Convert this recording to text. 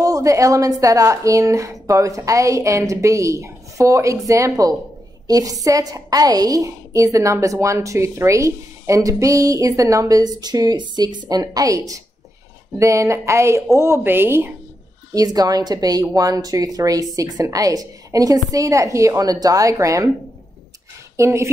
All the elements that are in both A and B. For example, if set A is the numbers 1, 2, 3, and B is the numbers 2, 6, and 8, then A or B is going to be 1, 2, 3, 6, and 8. And you can see that here on a diagram. If